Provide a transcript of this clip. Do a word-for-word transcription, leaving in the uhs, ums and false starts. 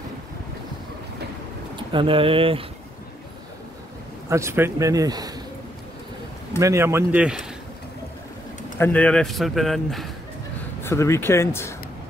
And uh, I'd spent many, many a Monday in there if I'd been in for the weekend.